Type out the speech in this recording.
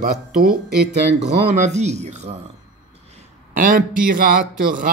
Bateau est un grand navire. Un pirate.